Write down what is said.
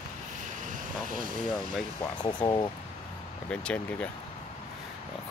Đó, có những mấy cái quả khô khô ở bên trên kia kìa.